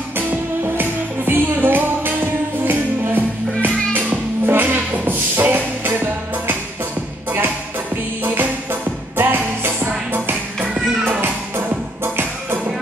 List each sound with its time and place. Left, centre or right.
0.3 s music: right
9.1 s music: right
11.5 s music: right